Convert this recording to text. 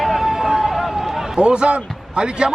Ozan, Ali Kemal.